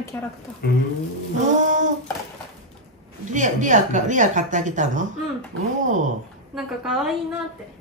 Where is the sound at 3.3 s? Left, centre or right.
Right.